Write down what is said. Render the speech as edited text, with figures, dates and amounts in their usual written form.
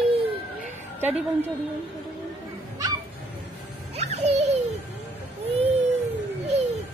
चढ़ी बन, चढ़ी बन, चढ़ी बन।